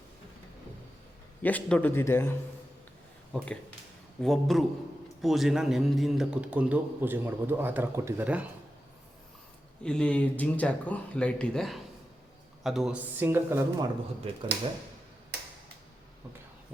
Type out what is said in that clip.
ಎಷ್ಟು ದೊಡ್ಡದಿದೆ. ಓಕೆ, ಒಬ್ಬರು ಪೂಜೆನ ನೆಮ್ಮದಿಯಿಂದ ಕುತ್ಕೊಂಡು ಪೂಜೆ ಮಾಡ್ಬೋದು, ಆ ಥರ ಕೊಟ್ಟಿದ್ದಾರೆ. ಇಲ್ಲಿ ಜಿಂಗ್ ಚಾಕು ಲೈಟ್ ಇದೆ. ಅದು ಸಿಂಗಲ್ ಕಲರು ಮಾಡಬಹುದು ಬೇಕಂದರೆ. ಓಕೆ.